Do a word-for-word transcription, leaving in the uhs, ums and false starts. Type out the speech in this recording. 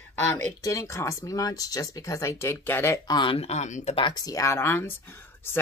Um, it didn't cost me much just because I did get it on um, the Boxy add-ons. So.